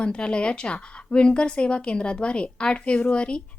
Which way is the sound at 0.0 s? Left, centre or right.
Left.